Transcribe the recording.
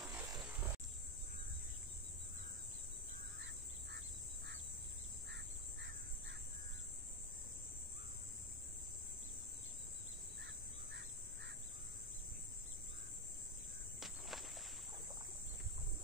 (no speech)